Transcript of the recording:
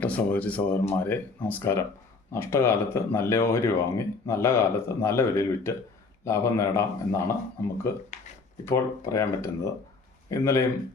സഹോദരി സഹോദരന്മാരെ, നമസ്കാരം. നഷ്ടകാലത്ത് നല്ല ഓഹരി വാങ്ങി നല്ല കാലത്ത് നല്ല വിലയിൽ വിറ്റ് ലാഭം നേടാം എന്നാണ് നമുക്ക് ഇപ്പോൾ പറയാൻ പറ്റുന്നത്. ഇന്നലെയും